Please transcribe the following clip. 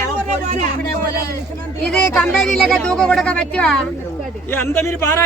ഇത് കമ്പനിയിലൊക്കെ തൂക്കം കൊടുക്കാൻ പറ്റുമോ? அந்த மீன் பாறை.